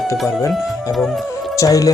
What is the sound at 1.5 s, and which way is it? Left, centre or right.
Speech, left.